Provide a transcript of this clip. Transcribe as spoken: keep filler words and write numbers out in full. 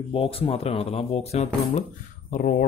Box മാത്രമേ കാണത്തുള്ളൂ. ആ ബോക്സിനകത്ത് നമ്മൾ റോൾ.